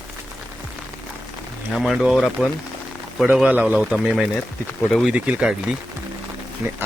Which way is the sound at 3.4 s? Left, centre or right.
Centre.